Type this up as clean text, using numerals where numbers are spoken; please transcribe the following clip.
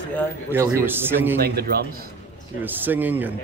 Yeah, he was singing. Playing the drums. He was singing and